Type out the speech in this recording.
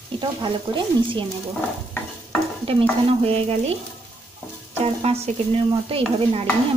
এটাও ভালো করে মিশিয়ে নেব। এটা মেশানো হয়ে গেলেই 4-5 সেকেন্ডের মতো এইভাবে নাড়িয়ে নিয়ে।